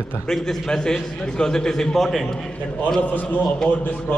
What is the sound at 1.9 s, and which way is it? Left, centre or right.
Speech, centre.